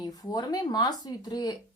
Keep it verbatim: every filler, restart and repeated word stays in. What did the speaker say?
Форми масою три.